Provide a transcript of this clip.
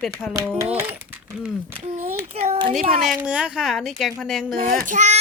เป็ดพะโล้ นี่คือ อันนี้พะแนงเนื้อค่ะ อันนี้แกงพะแนงเนื้อ ไม่ใช่